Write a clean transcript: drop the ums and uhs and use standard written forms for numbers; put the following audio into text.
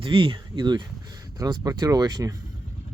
Дві йдуть транспортировочні.